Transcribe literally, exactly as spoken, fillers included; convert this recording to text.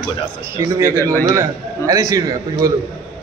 बजा सकते हैं। शीनू भैया कुछ बोलो ना। अरे शीनू भैया कुछ बोलो।